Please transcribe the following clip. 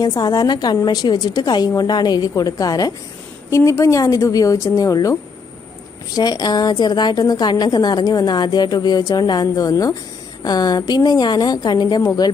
ഞാൻ സാധാരണ കൺമഷി വെച്ചിട്ട് കൈ കൊണ്ടാണ് എഴുതി കൊടുക്കാറ്. ഇന്നിപ്പം ഞാനിത് ഉപയോഗിച്ചെന്നേ ഉള്ളൂ. പക്ഷേ ചെറുതായിട്ടൊന്ന് കണ്ണൊക്കെ നിറഞ്ഞു വന്ന് ആദ്യമായിട്ട് ഉപയോഗിച്ചുകൊണ്ടാണെന്ന് തോന്നുന്നു. പിന്നെ ഞാൻ കണ്ണിന്റെ മുകൾ